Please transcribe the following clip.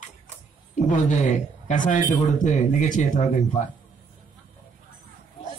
இப்பொழுது கஷாயத்தை கொடுத்து நிகழ்ச்சியை தொடங்க வைப்பார்.